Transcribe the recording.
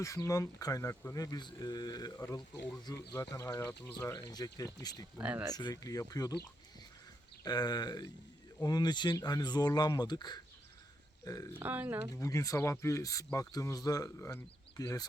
Şundan kaynaklanıyor. Biz aralıklı orucu zaten hayatımıza enjekte etmiştik. Bunu sürekli yapıyorduk. Onun için hani zorlanmadık. Bugün sabah bir baktığımızda hani bir hesap